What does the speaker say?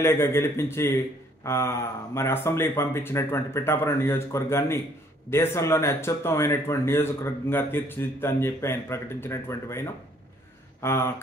ఎమ్మెల్యేగా గెలిపించి మరి అసెంబ్లీకి పంపించినటువంటి పిఠాపురం నియోజకవర్గాన్ని దేశంలోనే అత్యుత్తమమైనటువంటి నియోజకవర్గంగా తీర్చిదిద్దుతా అని చెప్పి ఆయన ప్రకటించినటువంటి వైనం.